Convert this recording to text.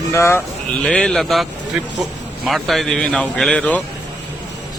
ಲೇ ಲಡಾಖ್ ಟ್ರಿಪ್ ಮಾಡ್ತಾ ಇದ್ದೀವಿ ನಾವು ಗೆಳೆಯರು.